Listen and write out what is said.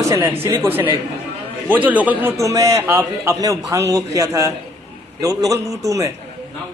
Question है, silly question है। वो जो लोकल कुंग 2 में आपने भांग वो किया था, लोकल कुंग 2 में।